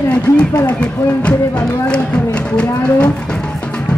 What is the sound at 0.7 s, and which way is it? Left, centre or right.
Speech, centre.